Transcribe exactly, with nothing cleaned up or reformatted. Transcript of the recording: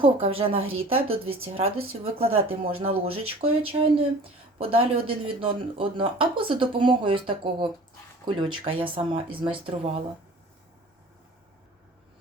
Духовка вже нагріта до двохсот градусів, викладати можна ложечкою чайною подалі один від одного, або за допомогою ось такого кульочка я сама і змайструвала.